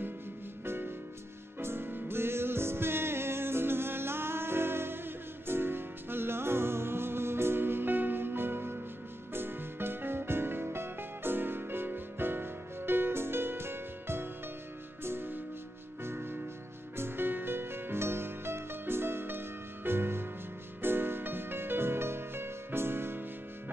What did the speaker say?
Will spend her life alone.